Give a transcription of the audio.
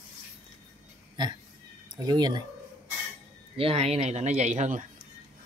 Nè, cô chú nhìn này, giữa hai cái này là nó dày hơn nè.